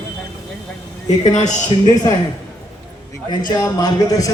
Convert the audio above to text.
एकनाथ शिंदे साहेब यांच्या मार्गदर्शन.